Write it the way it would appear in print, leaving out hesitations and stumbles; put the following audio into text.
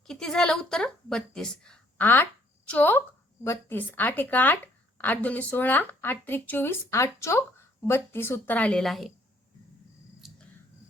किती झालं उत्तर? 32. 8 चोक 32. 8 एका 8, 8 दोन्ही 16, 8 त्रिक 24, 8 चोक 32 उत्तर आलेलं आहे.